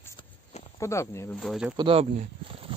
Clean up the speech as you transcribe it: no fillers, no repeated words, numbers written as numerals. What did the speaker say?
Podobnie bym powiedział, podobnie.